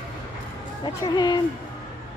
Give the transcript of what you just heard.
Watch your hand.